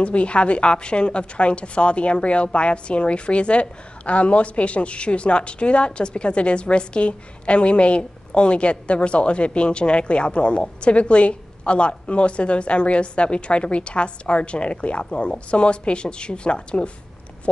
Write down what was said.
We have the option of trying to thaw the embryo, biopsy, and refreeze it. Most patients choose not to do that just because it is risky, and we may only get the result of it being genetically abnormal. Typically, most of those embryos that we try to retest are genetically abnormal. So most patients choose not to move forward.